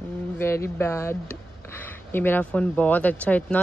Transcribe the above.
Very bad. ये मेरा phone बहुत अच्छा, इतना।